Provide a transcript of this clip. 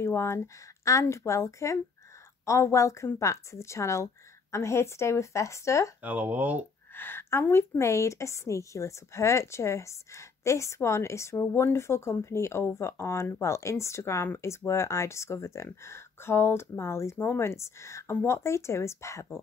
Everyone, and welcome or welcome back to the channel. I'm here today with Fester. Hello all. And we've made a sneaky little purchase. This one is from a wonderful company over on, well, Instagram is where I discovered them, called Marley's Moments. And what they do is pebble